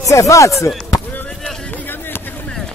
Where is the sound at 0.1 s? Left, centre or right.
Left.